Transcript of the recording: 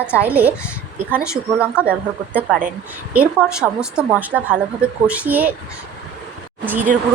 চাইলে এখানে শুকনো লঙ্কা ব্যবহার করতে পারেন। এরপর সমস্ত মশলা ভালোভাবে কষিয়ে জিরের গুঁড়ো।